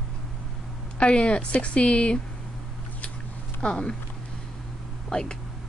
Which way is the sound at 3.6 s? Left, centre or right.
Left.